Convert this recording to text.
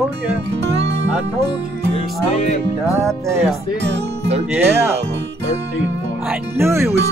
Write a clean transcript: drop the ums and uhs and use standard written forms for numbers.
I told you. Goddamn. 13 of them. 13 points. I knew he was.